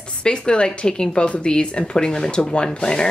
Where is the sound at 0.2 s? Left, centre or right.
Left.